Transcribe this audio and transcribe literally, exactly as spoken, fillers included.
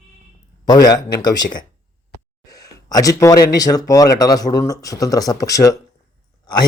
पाहूया नेमका विषय काय. अजित पवार यांनी शरद पवार गटाला सोडून स्वतंत्र असा पक्ष आहे.